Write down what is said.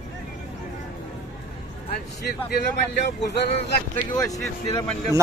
आणि शिर्तीला म्हणल्यावर भुजायला लागतं किंवा शिर्तीला म्हणल्यावर.